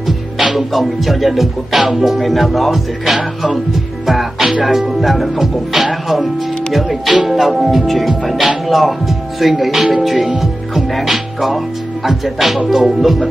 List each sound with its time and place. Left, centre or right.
0.0 s music: centre
4.0 s music: centre
4.4 s music: centre
4.6 s speech: centre
6.7 s music: centre
10.0 s speech: centre